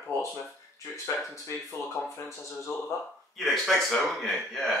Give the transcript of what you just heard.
Portsmouth. Do you expect them to be full of confidence as a result of that? You'd expect so, wouldn't you? Yeah.